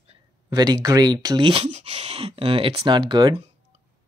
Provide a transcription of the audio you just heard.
very greatly. It's not good.